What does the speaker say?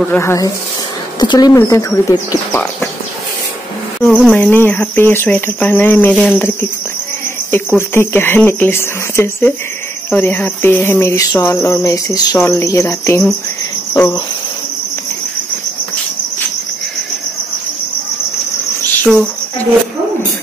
रहा है। तो चलिए मिलते हैं थोड़ी देर के बाद। तो मैंने यहाँ पे ये स्वेटर पहना है, मेरे अंदर की एक कुर्ती क्या है निकले जैसे, और यहाँ पे है मेरी शॉल और मैं इसे शॉल लिए रहती हूँ। और सो।